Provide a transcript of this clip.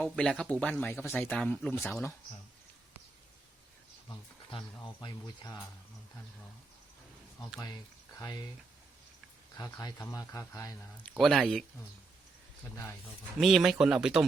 เวลาเขาปลูกบ้านใหม่เขาไปใส่ตามหลุมเสาเนาะ ครับ บางท่านก็เอาไปบูชา บางท่านก็เอาไปขายค้าขายธรรมะค้าขายนะ ก็ได้อีก ก็ได้เขาก็ มีไหมคนเอาไปต้ม